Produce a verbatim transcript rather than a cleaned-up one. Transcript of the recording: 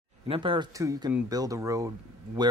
In Empire two, you can build a road where